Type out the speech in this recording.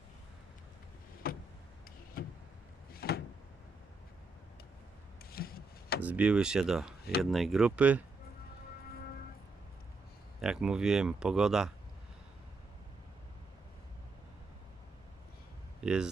Zbiły się do jednej grupy. Jak mówiłem, pogoda jest.